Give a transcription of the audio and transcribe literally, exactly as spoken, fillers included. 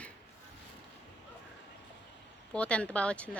పూత ఎంత బాగా వచ్చిందో.